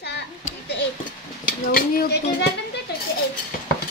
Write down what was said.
Sa 38. Nauniyog. 37 to 38.